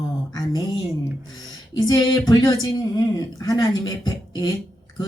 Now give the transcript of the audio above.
아멘. 이제 불려진 하나님의 그